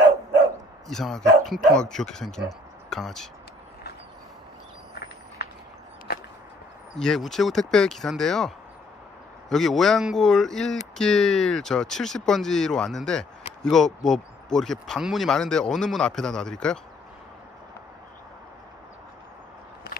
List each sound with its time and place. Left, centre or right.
0.8 s speech: centre
6.1 s whip: left
7.0 s speech: centre